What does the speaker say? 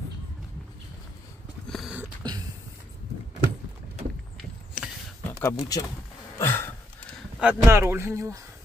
А Кабуча. Одна роль у него.